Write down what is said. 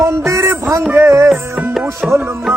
মন্দির ভাঙ্গে মুসলমান।